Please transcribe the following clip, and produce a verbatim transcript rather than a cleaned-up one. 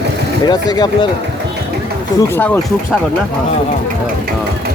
এটা হচ্ছে কি আপনার সুখসাগর, সুখসাগর না? হ্যাঁ।